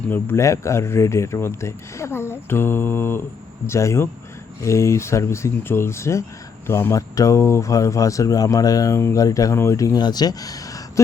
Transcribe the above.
Black আর রেডের মধ্যে। তো যাই হোক, এই সার্ভিসিং চলছে। তো আমারটাও ফার্স্ট সার্ভিস, আমার গাড়িটা এখন ওয়েটিংয়ে আছে। তো।